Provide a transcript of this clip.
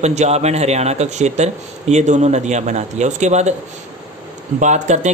Punjab and Haryana का क्षेत्र ये दोनों नदियां बनाती है। उसके बाद बात करते हैं।